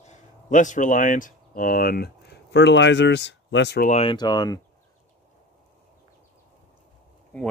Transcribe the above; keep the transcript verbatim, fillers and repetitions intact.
Less reliant on fertilizers, less reliant on